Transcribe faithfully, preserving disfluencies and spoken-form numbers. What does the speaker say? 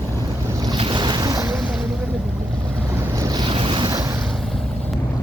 (no speech)